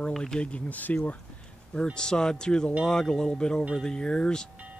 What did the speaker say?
Whirligig. You can see where it's sawed through the log a little bit over the years.